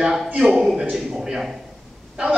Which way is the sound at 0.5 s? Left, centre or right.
Centre.